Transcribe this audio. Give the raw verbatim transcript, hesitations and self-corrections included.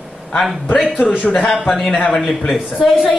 And breakthrough should happen in heavenly places. 所以说。